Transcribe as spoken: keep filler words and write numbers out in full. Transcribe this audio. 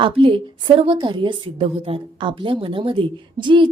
आपले सर्व कार्य सिद्ध होतात. आपल्या मनामध्ये जी.